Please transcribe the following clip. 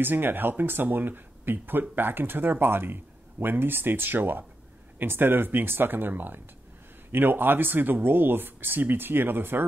At helping someone be put back into their body when these states show up, instead of being stuck in their mind. You know, obviously the role of CBT and other